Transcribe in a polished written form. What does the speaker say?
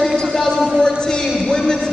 2014 Women's.